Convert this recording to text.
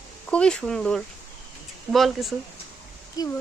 খুবই সুন্দর। বল কিছু। কি?